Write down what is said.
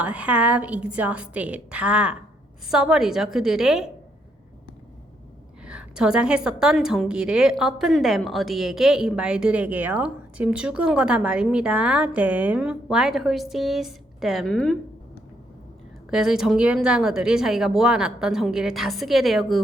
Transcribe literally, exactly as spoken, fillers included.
Have exhausted, 다 써버리죠. 그들의 저장했었던 전기를. Upon them, 어디에게? 이 말들에게요. 지금 죽은 거 다 말입니다. Them, wild horses, them. 그래서 이 전기뱀장어들이 자기가 모아놨던 전기를 다 쓰게 돼요. 그.